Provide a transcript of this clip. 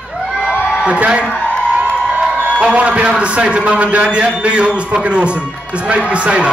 Okay? I want to be able to say to Mum and Dad, yeah, New York was fucking awesome. Just make me say that.